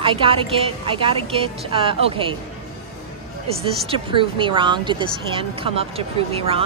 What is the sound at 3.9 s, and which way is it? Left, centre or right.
A woman's voice, centre.